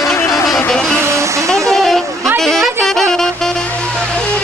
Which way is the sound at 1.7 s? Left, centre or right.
Centre.